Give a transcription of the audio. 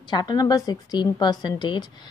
Chapter number 16, percentage.